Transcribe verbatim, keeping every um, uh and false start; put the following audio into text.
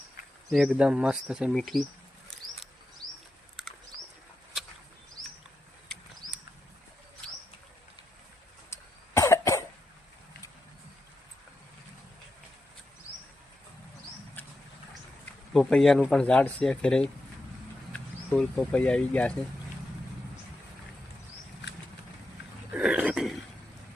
એકદમ મસ્ત છે, મીઠી. પપૈયાનું પણ ઝાડ છે ઘરે, ફૂલ પપૈયા આવી ગયા છે.